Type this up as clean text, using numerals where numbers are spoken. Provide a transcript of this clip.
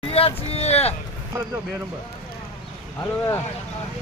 બે નંબર. હાલો.